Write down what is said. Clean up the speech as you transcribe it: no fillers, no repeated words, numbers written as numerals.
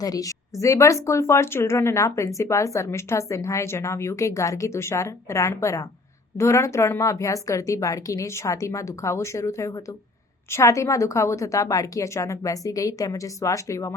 ધરી છે. Zebar school four ચિલ્ડ્રનના principal Sharmishtha સિન્હાએ જણાવ્યું કે ગાર્ગી તુષાર રાણપરા ધોરણ 3માં અભ્યાસ કરતી બાળકીને છાતીમાં દુખાવો શરૂ થયો હતો. છાતીમાં દુખાવો થતાં બાળકી અચાનક બેસી ગઈ તેમજ શ્વાસ લેવામાં.